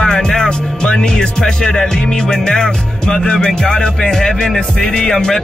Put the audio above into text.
I announce. Money is pressure that leave me with nouns. Mother and God up in heaven, the city I'm repping.